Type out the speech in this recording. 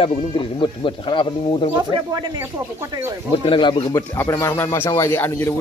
Laa bëgg nu mu tuddati mbëtt, mbëtt. Xanaa fa du ma wutal mbëtt. Foofu de, boo demee foofu côté yooyu. Mbëtt nag laa bëgg, mbëtt. Après maa xam naan maa sama waa ji ànd ñu dem.